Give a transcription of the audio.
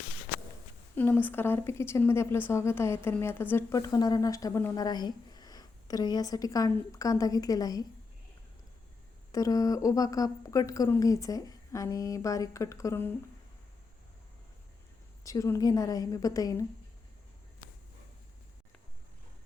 नमस्कार, RP किचनमध्ये आपलं स्वागत आहे. तर मी आता झटपट होणारा नाश्ता बनवणार आहे. तर यासाठी कांदा घेतलेला आहे. तर उभा काप कट करून घ्यायचा आहे आणि बारीक कट करून चिरून घेणार आहे मी बताईनं.